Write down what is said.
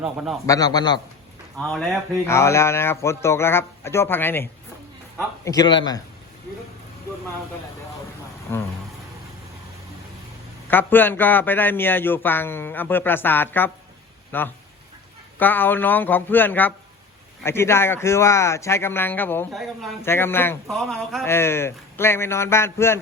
นอกบ้านนอก บ้านนอกบ้านนอก เอาแล้วเพลง เอาแล้วนะครับฝนตกแล้วครับอาโจ้พักไหนนี่ ครับ เอ็งขี่รถอะไรมา มีรถยนต์มากันแหละเดี๋ยวเอารถมา ครับเพื่อนก็ไปได้เมียอยู่ฝั่งอำเภอปราสาทครับเนาะก็เอาน้องของเพื่อนครับไอ้ที่ได้ก็คือว่าใช้กำลังครับผม ใช้กำลัง ใช้กำลัง ท้องเอาครับ เออแกล้งไปนอนบ้านเพื่อน